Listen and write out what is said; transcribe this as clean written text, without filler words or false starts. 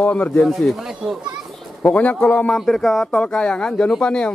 Emergency. Pokoknya kalau mampir ke Tol Kayangan jangan lupa nih.